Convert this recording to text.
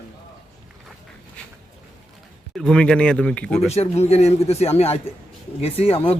ভূমিকা নিয়ে তুমি কি করবে? পুলিশের ভূমিকা নিয়ে আমি কইতেছি, আমি আইতে গেছি, আমার।